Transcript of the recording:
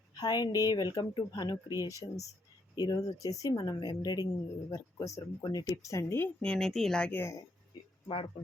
Hi అండి, welcome to Bhanu creations. ఈరోజు వచ్చేసి మనం ఎంబ్రాయిడింగ్ వర్క్ కోసం కొన్ని టిప్స్ అండి. నేనైతే ఇలాగే వాడుకుంటాను.